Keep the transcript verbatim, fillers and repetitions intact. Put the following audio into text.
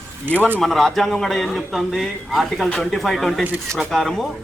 Even మన రాజ్యాంగం కూడా ఏం చెప్తుంది? Article twenty five twenty six ప్రకారము.